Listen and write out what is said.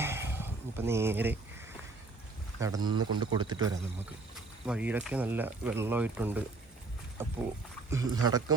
ഇപ്പം നേരെ നടന്ന് കൊണ്ട് കൊടുത്തിട്ട് വരാം നമുക്ക്. വഴിയിലൊക്കെ നല്ല വെള്ളമായിട്ടുണ്ട്. അപ്പോൾ നടക്കും.